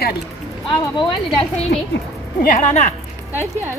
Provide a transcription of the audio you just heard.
A baba walida, kai ne? Yara na. Lafiya.